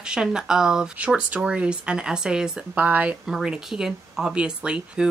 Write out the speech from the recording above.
Of short stories and essays by Marina Keegan, obviously, who